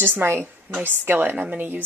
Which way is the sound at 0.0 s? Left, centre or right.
Right.